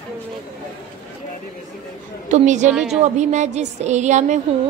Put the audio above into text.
तो मेजरली जो अभी मैं जिस एरिया में हूँ।